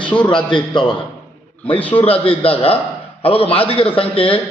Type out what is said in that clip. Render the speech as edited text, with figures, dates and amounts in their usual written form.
ಮೈಸೂರು ರಾಜ್ಯ ಇತ್ತು ಅವಾಗ. ಮೈಸೂರು ರಾಜ್ಯ ಇದ್ದಾಗ ಅವಾಗ ಮಾದಿಗರ ಸಂಖ್ಯೆ.